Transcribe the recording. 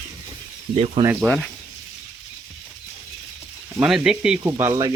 দেখুন একবার, মানে দেখতেই খুব ভালো লাগে।